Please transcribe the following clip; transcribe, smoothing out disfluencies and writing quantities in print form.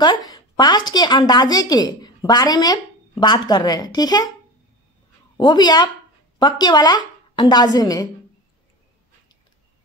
Past के अंदाजे के बारे में बात कर रहे हैं, ठीक है, वो भी आप पक्के वाला अंदाजे में।